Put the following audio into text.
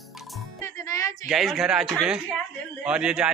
Guys घर आ चुके हैं और ये जा।